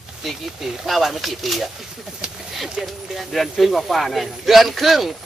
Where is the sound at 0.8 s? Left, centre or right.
Centre.